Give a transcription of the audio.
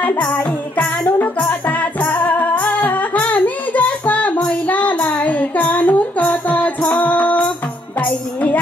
कानुन कता छ? हामी जस्ता महिलालाई कानुन कता छ? बाहिरी।